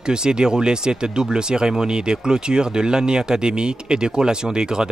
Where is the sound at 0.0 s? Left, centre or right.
Right.